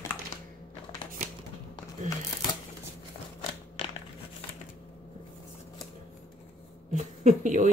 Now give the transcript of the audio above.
Yo.